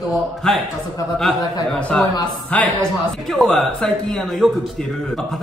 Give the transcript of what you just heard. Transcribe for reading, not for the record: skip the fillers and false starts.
を早速語っていただきたいと思います。はい、お願いします。今日は最近よく着てる、パ